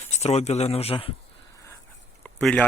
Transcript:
Стробіли, воно вже пилять.